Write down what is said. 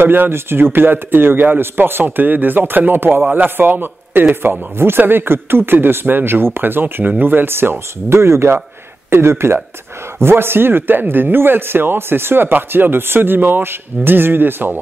Fabien du studio Pilates et Yoga, le sport santé, des entraînements pour avoir la forme et les formes. Vous savez que toutes les 2 semaines, je vous présente une nouvelle séance de yoga et de Pilates. Voici le thème des nouvelles séances et ce à partir de ce dimanche 18 décembre.